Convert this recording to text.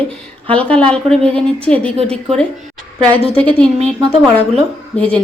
হালকা লাল করে ভেজে নিচ্ছি এদিক ওদিক করে। প্রায় 2 থেকে 3 মিনিট মতো বড়াগুলো ভেজে।